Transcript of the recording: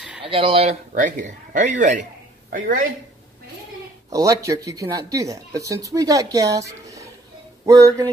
I got a lighter right here. Are you ready? Are you ready? Electric, you cannot do that. But since we got gas, we're going to